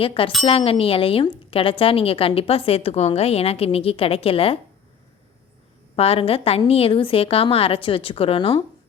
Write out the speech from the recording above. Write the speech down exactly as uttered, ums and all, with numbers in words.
கரிசலாங்கண்ணி இலையும் கிடச்சா நீங்கள் கண்டிப்பாக சேர்த்துக்கோங்க. எனக்கு இன்றைக்கி கிடைக்கல. பாருங்கள், தண்ணி எதுவும் சேர்க்காம அரைச்சி வச்சுக்கிறணும்.